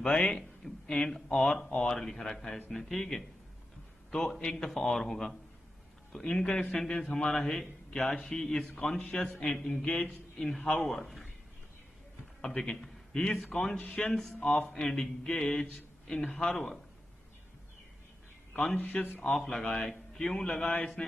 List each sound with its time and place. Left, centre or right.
0.0 s a man's voice: left
1.7 s speech: left
2.0 s a man's voice: centre
10.9 s a man's voice: centre
12.4 s a man's voice: centre
13.8 s speech: left
14.1 s a man's voice: centre
18.5 s a man's voice: centre
18.8 s a man's voice: centre
19.3 s a man's voice: centre
19.6 s speech: left
19.9 s a man's voice: centre